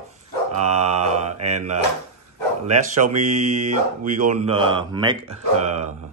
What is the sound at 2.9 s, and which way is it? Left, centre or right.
Speech, right.